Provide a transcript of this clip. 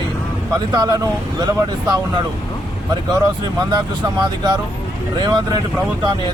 ఫలితాలను వెలువడిస్తా ఉన్నాడు. మరి గౌరవ శ్రీ మందకృష్ణ మాదిగ గారు రేవంత్ రెడ్డి ప్రభుత్వాన్ని.